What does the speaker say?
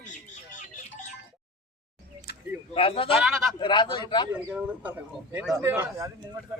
రాజా ఇట్రా.